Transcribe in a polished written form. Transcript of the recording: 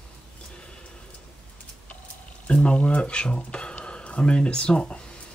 In my workshop. I mean, it's not.